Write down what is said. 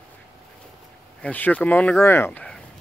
and shook them on the ground.